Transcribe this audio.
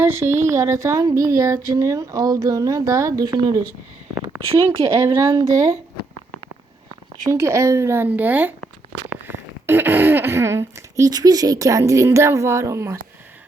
Her şeyi yaratan bir yaratıcının olduğunu da düşünürüz. Çünkü evrende hiçbir şey kendiliğinden var olmaz.